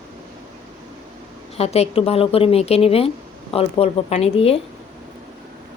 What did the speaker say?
হাতে একটু ভালো করে মেখে নেবেন অল্প অল্প পানি দিয়ে।